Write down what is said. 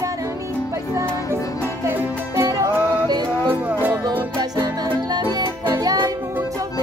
Para mis paisanos humildes, pero contentos, todos la llaman la vieja y hay muchos.